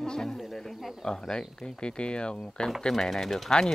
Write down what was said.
Ở đấy cái mẻ này được khá nhiều.